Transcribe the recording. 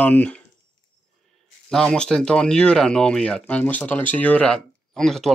Nämä on musta tuon jyrän omia. Mä en muista, että oliko se jyrä, onko se tuolla.